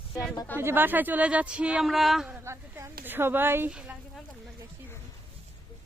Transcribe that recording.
এই যে বাসায় চলে যাচ্ছি আমরা সবাই।